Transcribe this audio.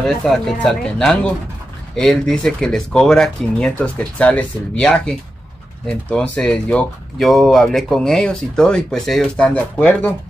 Vez a Quetzaltenango. Él dice que les cobra 500 quetzales el viaje. Entonces yo hablé con ellos y todo, y pues ellos están de acuerdo.